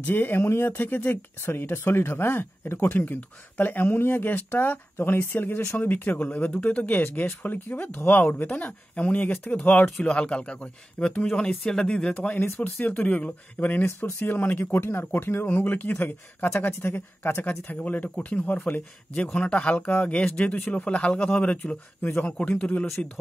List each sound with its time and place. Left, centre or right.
0.0 s speech: left